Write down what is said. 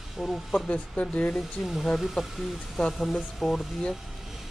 और ऊपर देख सकते हैं 1.5 इंची हैवी पत्ती इसके साथ हमने सपोर्ट दी है।